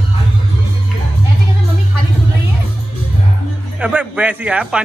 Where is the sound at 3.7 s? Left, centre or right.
Centre.